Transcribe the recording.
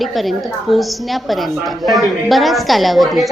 पर्यंत पोहोचण्यापर्यंत बराच कालावधी.